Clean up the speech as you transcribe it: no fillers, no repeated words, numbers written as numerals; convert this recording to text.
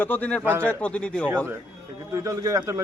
যতদিনের পঞ্চায়েত প্রতিনিধি হল। কিন্তু এটা একটা।